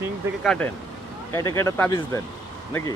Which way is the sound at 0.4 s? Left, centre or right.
Centre.